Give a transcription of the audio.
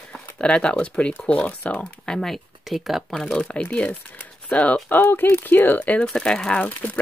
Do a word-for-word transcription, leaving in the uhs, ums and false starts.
that I thought was pretty cool. So I might take up one of those ideas. So, okay, cute. It looks like I have the